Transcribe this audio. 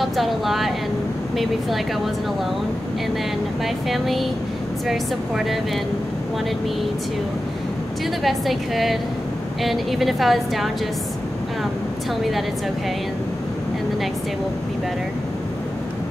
Helped out a lot and made me feel like I wasn't alone. And then my family is very supportive and wanted me to do the best I could, and even if I was down, just tell me that it's okay and the next day will be better.